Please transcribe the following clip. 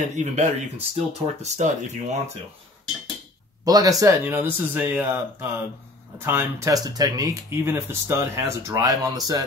And even better, you can still torque the stud if you want to. But like I said, you know, this is a time-tested technique. Even if the stud has a drive on the set,